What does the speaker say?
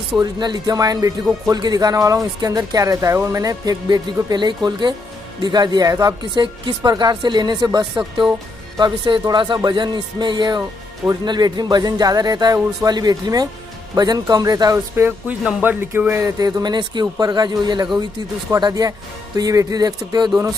इस original lithium ion battery को खोल के दिखाने वाला हूँ इसके अंदर क्या रहता है। और मैंने फेक बैटरी को पहले ही खोल के दिखा दिया है। तो आप किसे किस प्रकार से लेने से बच सकते हो। तो आप इसे थोड़ा सा वजन, इसमें ये ओरिजिनल बैटरी में वजन ज़्यादा रहता है और उस वाली बैटरी में वजन कम रहता है। उस पर कुछ नंबर लिखे हुए रहते हैं। तो मैंने इसके ऊपर का जो ये लगा हुई थी तो उसको हटा दिया है। तो ये बैटरी देख सकते हो, दोनों।